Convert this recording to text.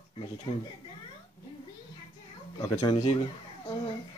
Mr. Turn. Okay, turn the TV. Mm-hmm.